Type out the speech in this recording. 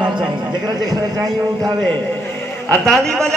चाहिए, जकरा जकरा चाहिए उठावे आ ताली बजा।